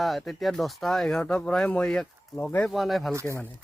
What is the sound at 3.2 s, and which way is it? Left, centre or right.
Speech, left.